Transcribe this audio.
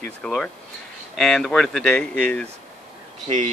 Galore. And the word of the day is